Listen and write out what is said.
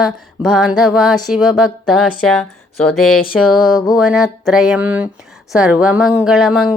ബാന്ധവാ ശിവഭക്താശ സ്വദേശോ ഭുവനത്രയം. സർവമംഗളമംഗ.